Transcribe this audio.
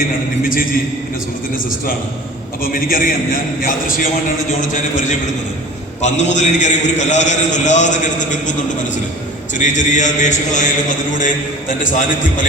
നിമ്മി ചേച്ചി എന്റെ സുഹൃത്തിന്റെ സിസ്റ്ററാണ്. അപ്പം എനിക്കറിയാം, ഞാൻ യാദൃശ്ചികമായിട്ടാണ് ജോണച്ചാനെ പരിചയപ്പെടുന്നത്. അപ്പം അന്ന് മുതൽ എനിക്കറിയാം, ഒരു കലാകാരൻ വല്ലാതെ കിടന്ന് വെമ്പുന്നുണ്ട് മനസ്സിൽ. ചെറിയ ചെറിയ വേഷങ്ങളായാലും അതിലൂടെ തന്റെ സാന്നിധ്യം.